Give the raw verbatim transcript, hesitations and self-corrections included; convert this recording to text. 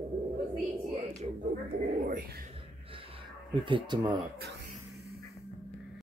What's the E T A? That's a good boy. We picked him up.